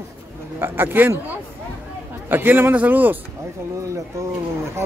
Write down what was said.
¿A quién? ¿A quién le manda saludos? Ay, salúdenle a todos los de.